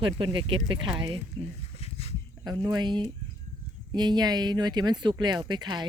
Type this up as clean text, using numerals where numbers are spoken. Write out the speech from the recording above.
พิ่นก็เก็บไปขาย เอาหน่วย ใหญ่ๆหน่วยที่มันสุกแล้วไปขาย